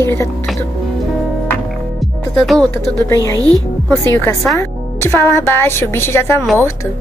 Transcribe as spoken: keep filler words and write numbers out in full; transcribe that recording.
Tá tudo... Tatalu, tá tudo bem aí? Conseguiu caçar? Te falar baixo, o bicho já tá morto.